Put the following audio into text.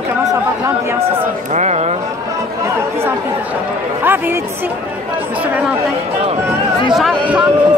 On commence à avoir de l'ambiance ici. Ouais. Il y a de plus en plus de gens. Ah, mais il est ici, Monsieur Valentin. C'est Jean.